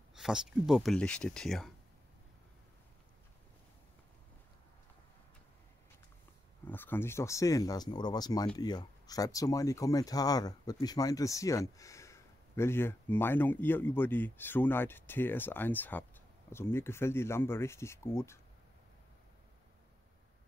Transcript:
Fast überbelichtet hier. Das kann sich doch sehen lassen, oder was meint ihr? Schreibt so mal in die Kommentare, würde mich mal interessieren, welche Meinung ihr über die ThruNite TS1 habt. Also mir gefällt die Lampe richtig gut.